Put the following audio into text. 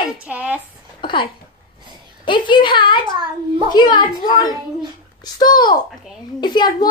Tess. Okay. If you had one, stop. Okay. If you had one.